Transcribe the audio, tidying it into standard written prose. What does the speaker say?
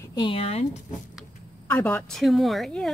And I bought two more. Yeah.